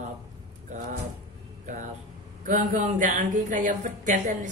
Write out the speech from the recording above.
Kop kop. Gong-gong jangan ki kaya pedet.